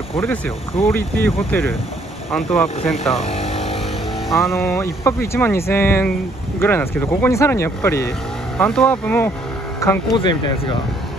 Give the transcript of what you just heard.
これですよ、クオリティホテルアントワープセンター。1泊1万2000円ぐらいなんですけど、ここにさらにやっぱりアントワープも観光税みたいなやつが。